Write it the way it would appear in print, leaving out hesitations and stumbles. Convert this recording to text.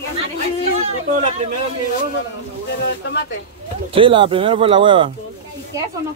La primera que llegó fue la hueva. ¿El tomate? Sí, la primera fue la hueva. ¿Y queso no?